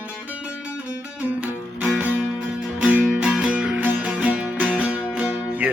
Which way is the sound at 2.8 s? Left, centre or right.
Centre.